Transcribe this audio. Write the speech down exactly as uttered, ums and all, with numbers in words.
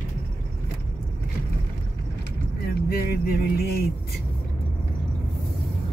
We're very, very late.